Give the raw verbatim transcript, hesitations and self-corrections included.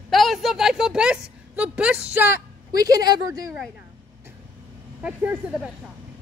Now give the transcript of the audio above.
That was the, like the best, the best shot we can ever do right now. Like seriously, the best shot.